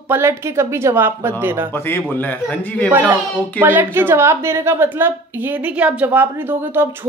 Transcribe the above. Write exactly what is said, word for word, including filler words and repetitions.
पलट के कभी जवाब मत देना। बस ये बोलना है, हाँ जी मेम साहब, ओके। पलट के जवाब देने का मतलब ये नहीं कि आप जवाब नहीं दोगे तो आप।